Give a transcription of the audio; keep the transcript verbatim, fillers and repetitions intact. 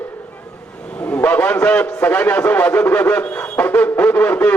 भगवान साहेब, सगळ्यांनी असं वाजत गाजत प्रत्येक बूथवरती.